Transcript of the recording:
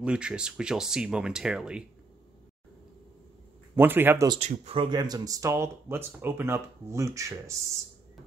Lutris, which you'll see momentarily. Once we have those two programs installed, let's open up Lutris.